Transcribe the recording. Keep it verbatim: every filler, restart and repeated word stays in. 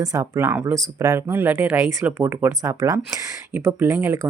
சாப்பிட்லாம், அவ்வளோ சூப்பராக இருக்கும். இல்லாட்டி ரைஸில் போட்டு கூட சாப்பிட்லாம். இப்போ பிள்ளைங்களுக்கு.